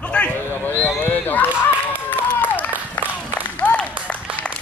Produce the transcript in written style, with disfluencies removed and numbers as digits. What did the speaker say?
Jawohl, jawohl, jawohl.